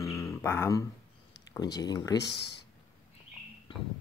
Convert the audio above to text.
paham kunci Inggris.